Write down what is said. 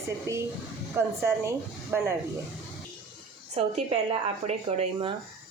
Recipe કંસારની બનાવીએ. સૌથી પહેલાં આપણે કઢાઈમાં.